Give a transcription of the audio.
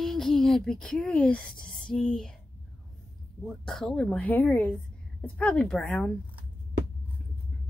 Thinking I'd be curious to see what color my hair is. It's probably brown.